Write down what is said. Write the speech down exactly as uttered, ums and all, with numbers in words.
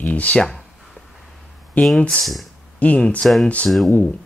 一项。因此，应征职务。